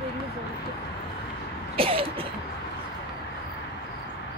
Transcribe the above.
Belli.